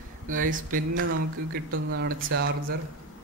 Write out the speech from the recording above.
Guys, പിന്നെ നമുക്ക് കിട്ടുന്നതാണ് ചാർജർ.